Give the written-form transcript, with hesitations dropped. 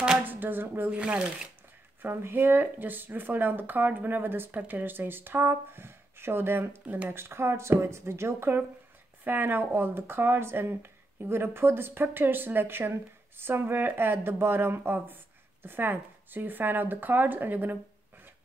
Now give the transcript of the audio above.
Cards, doesn't really matter. From here, just riffle down the cards. Whenever the spectator says top, show them the next card. So it's the Joker. Fan out all the cards, and you're going to put the spectator selection somewhere at the bottom of the fan. So you fan out the cards and you're going to